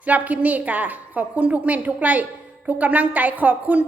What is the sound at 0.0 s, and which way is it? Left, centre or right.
A woman's voice, right.